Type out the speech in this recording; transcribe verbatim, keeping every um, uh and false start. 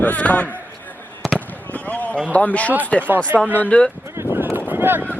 Özkan. Ondan bir şut, defanstan döndü.